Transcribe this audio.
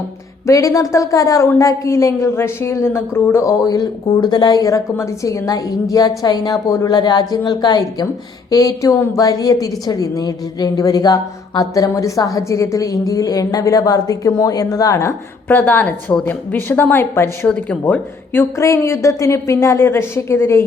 വെടിനിർത്തൽ കരാർ ഉണ്ടാക്കിയില്ലെങ്കിൽ റഷ്യയിൽ നിന്ന് ക്രൂഡ് ഓയിൽ കൂടുതലായി ഇറക്കുമതി ചെയ്യുന്ന ഇന്ത്യ, ചൈന പോലുള്ള രാജ്യങ്ങൾക്കായിരിക്കും ഏറ്റവും വലിയ തിരിച്ചടി നേരിടേണ്ടി വരിക. അത്തരമൊരു സാഹചര്യത്തിൽ ഇന്ത്യയിൽ എണ്ണവില വർദ്ധിക്കുമോ എന്നതാണ് പ്രധാന ചോദ്യം. വിശദമായി പരിശോധിക്കുമ്പോൾ, യുക്രൈൻ യുദ്ധത്തിന് പിന്നാലെ റഷ്യക്കെതിരെ